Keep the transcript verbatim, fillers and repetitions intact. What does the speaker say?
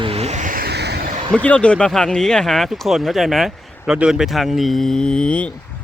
เมื่อกี้เราเดินมาทางนี้ไงฮะ ทุกคนเข้าใจไหมเราเดินไปทางนี้